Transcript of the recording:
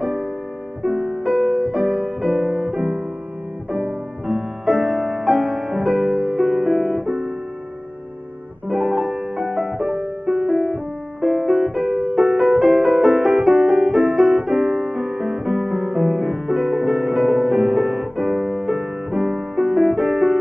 (no speech)